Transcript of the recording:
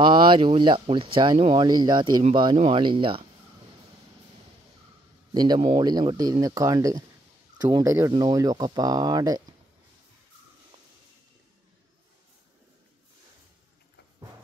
ആരുമില്ല, കുളിച്ചാനും ആളില്ല, തിരുമ്പാനും ആളില്ല. ഇതിന്റെ മുകളിലും കിട്ടി ഇരുന്നിക്കാണ്ട് ചൂണ്ടലിടണോലും ഒക്കെ പാടെ.